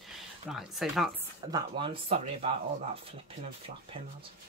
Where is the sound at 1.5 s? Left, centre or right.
Centre.